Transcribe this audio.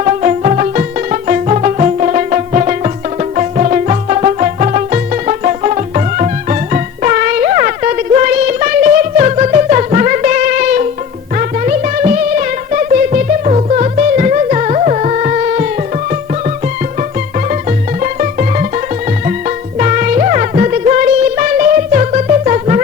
ডাইন হাতত ঘড়ি বাঁধে চকুত চশমা দেয়, আটানি দামের একটা সিরকেট মুখতে না গায়। ডাইন হাতত ঘড়ি বাঁধে চকুত চশমা।